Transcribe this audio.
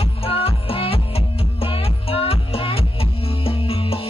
S O S S O S.